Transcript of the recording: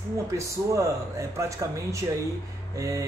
Uma pessoa praticamente aí.